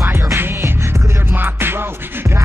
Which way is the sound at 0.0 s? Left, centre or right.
Right.